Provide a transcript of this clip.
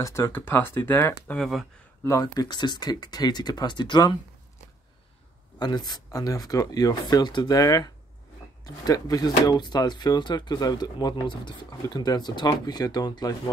That's their capacity there. And we have a large big 6 kg capacity drum, and I've got your filter there. Because the old style filter, because the modern ones have the condenser on top, which I don't like.